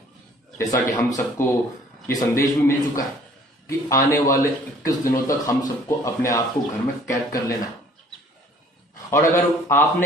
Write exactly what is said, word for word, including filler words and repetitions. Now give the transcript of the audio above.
जैसा कि हम सबको ये संदेश भी मिल चुका है कि आने वाले इक्कीस दिनों तक हम सबको अपने आप को घर में कैद कर लेना है। और अगर आपने